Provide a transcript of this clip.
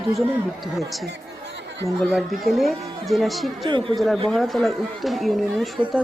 দুজনের মৃত্যু হয়েছে। মঙ্গলবার বিকেলে জেলার শিবচর উপজেলার বহরাতলা উত্তর ইউনিয়নের সোতার